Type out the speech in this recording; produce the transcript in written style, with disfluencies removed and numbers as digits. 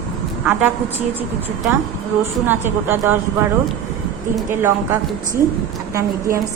আদা কুচিয়েছি কিছুটা, রসুন আছে গোটা 10-12, 3টে লঙ্কা কুচি, একটা মিডিয়াম।